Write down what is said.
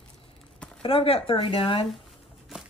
But I've got 3 done.